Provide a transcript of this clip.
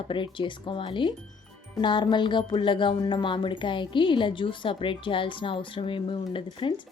Separate చేసుకోవాలి. నార్మల్గా పుల్లగా ఉన్న మామిడికాయకి ఇలా జ్యూస్ సపరేట్ చేయాల్సిన అవసరం ఏమీ ఉండదు ఫ్రెండ్స్.